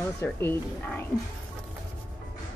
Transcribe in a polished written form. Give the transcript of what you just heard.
Those are 89.